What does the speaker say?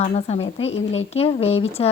മാറുന്ന സമയത്ത് ഇതിലേക്ക് വേവിച്ച